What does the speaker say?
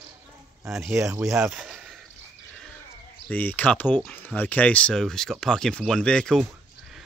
And here we have the carport. Okay, so it's got parking for one vehicle.